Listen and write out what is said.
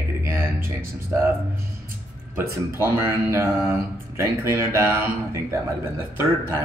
It again, change some stuff. Put some plumber and drain cleaner down. I think that might have been the third time.